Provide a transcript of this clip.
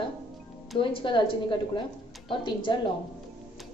2 inch का दालचीनी का टुकड़ा और 3-4 लौंग।